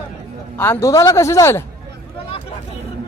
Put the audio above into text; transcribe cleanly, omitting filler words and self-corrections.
आणि दुधाला कशी जाईल?